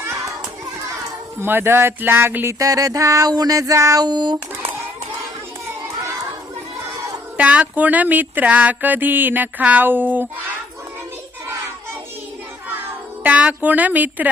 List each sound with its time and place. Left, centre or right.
0.0 s children playing: right
1.4 s speech: right
2.6 s a sound: right
4.0 s speech: right
7.3 s speech: centre
13.2 s speech: right